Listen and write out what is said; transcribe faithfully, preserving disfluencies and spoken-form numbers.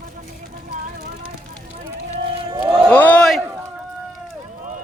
होय.